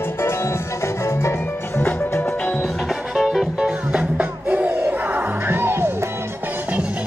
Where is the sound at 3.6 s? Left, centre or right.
Centre; by 6.1 s right.